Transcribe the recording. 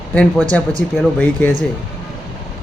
Train પહોંચ્યા પછી પેલો ભાઈ કહે છે.